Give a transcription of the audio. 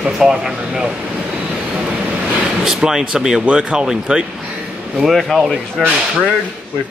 For 500 mil. Explain some of your workholding, Pete. The work holding is very crude. We've